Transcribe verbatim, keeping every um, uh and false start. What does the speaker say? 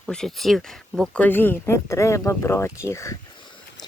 Ось оці бокові, не треба брати їх.